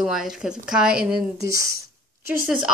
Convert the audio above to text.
Why is because of Kai, and then this